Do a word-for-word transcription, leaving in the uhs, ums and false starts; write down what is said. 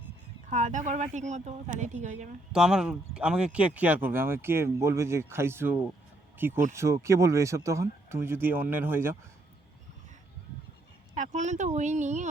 খাওয়া দাওয়া করবা ঠিক মতো, তাহলে ঠিক হয়ে যাবে। তো আমার আমাকে কে কেয়ার করবে? আমাকে কে বলবে যে খাইছো, কি করছো, কে বলবে এসব তখন তুমি যদি অন্যের হয়ে যাও? এখনও তো হয়নি।